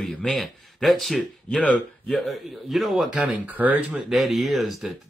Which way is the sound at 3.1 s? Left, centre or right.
Right.